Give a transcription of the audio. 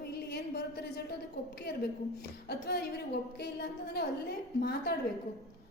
ಇಲ್ಲಿ ಏನು ಬರುತ್ತೆ ರಿಸಲ್ಟು ಅದಕ್ಕೆ ಒಪ್ಪಿಗೆ ಇರಬೇಕು. ಅಥವಾ ಇವ್ರಿಗೆ ಒಪ್ಪಿಗೆ ಇಲ್ಲ ಅಂತಂದರೆ ಅಲ್ಲೇ ಮಾತಾಡಬೇಕು.